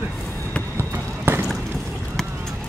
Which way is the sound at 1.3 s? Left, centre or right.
Right.